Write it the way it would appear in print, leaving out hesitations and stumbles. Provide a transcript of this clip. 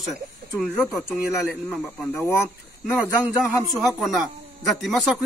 Se chung joto chung ye la le naima ba panda wo. Nrao jang jang hamsu ha kona jati masa kroi.